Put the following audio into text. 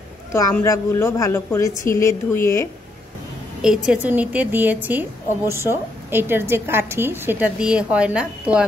তো আমড়াগুলো ভালো করে ছিলে ধুয়ে এই ছেঁচুনিতে দিয়েছি। অবশ্য এটার যে কাঠি সেটা দিয়ে হয় না, তো।